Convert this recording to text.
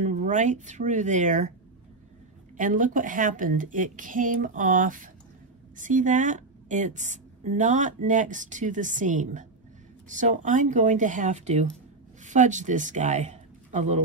Right through there, and look what happened. It came off. See that? It's not next to the seam. So I'm going to have to fudge this guy a little.